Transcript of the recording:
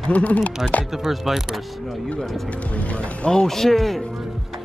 Alright, take the first bite first. No, you gotta take the first bite. Oh shit!